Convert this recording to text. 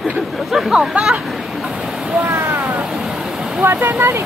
我说好吧。哇，我在那里。